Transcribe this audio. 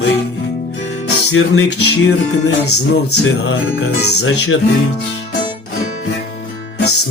Сірник чиркне, знов цигарка зачадить.